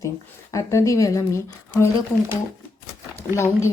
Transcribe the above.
आता दिव्याला मी हळद कुंकू लावून.